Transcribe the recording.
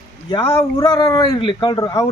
ಯಾವ ಊರಾರ ಇರಲಿ ಕಳ್ಳರು ಅವ್ರು.